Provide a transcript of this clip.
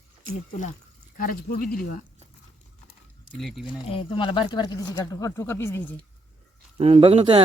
हे तुला खाराची फोड बी दिली बा. प्लेटी बी नाही. ए, तुम्हाला बारकी बारकी द्यायची का ठोकर ठोकर पीस द्यायची? बघ ना त्या.